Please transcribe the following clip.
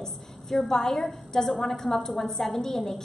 If your buyer doesn't want to come up to 170 and they